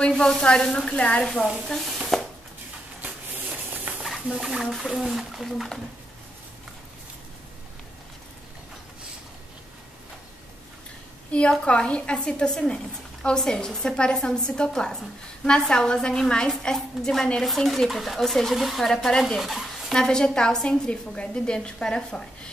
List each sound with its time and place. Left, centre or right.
0.0 s a woman's voice: centre
1.7 s speech: centre
3.0 s a sound: right
4.0 s speech: centre
11.3 s a woman's voice: centre
19.9 s a woman's voice: centre